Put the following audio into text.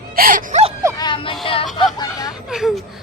আর আমারটা পাকাটা।